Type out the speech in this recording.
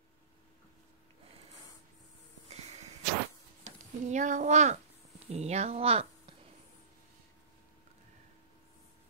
귀여워, 귀여워.